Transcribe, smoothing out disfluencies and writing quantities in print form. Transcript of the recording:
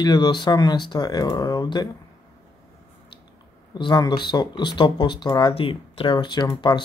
2018. Evo je ovde. Znam da 100% radi, trebat će vam par.